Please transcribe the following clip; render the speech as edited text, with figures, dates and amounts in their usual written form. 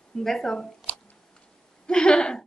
Un beso.